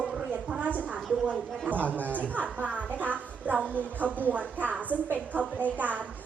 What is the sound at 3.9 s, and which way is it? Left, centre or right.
A woman's voice, right.